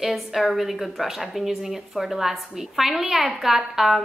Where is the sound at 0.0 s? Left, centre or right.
Centre.